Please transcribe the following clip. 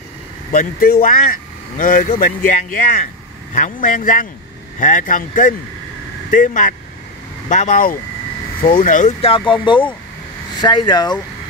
Bệnh tiêu hóa, người có bệnh vàng da, hỏng men răng, hệ thần kinh, tim mạch, bà bầu, phụ nữ cho con bú, say rượu.